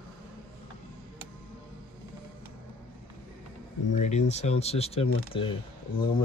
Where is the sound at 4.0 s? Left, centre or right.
Centre.